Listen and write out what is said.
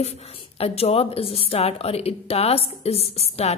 If a job is start or a task is start.